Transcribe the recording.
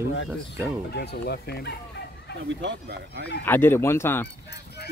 Let's go. Against a left-hander. No, we talked about it. I did it one time.